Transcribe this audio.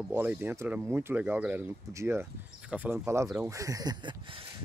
Bola aí dentro, era muito legal, galera. Não podia ficar falando palavrão.